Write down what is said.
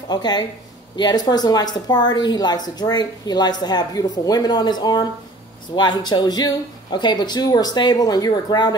Okay. Yeah, this person likes to party. He likes to drink. He likes to have beautiful women on his arm. That's why he chose you. Okay, but you were stable and you were grounded.